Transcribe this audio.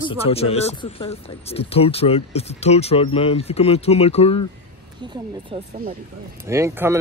It's the tow truck. It's the tow truck. It's the tow truck, man. He coming to my car. He coming to tow somebody, bro. He ain't coming.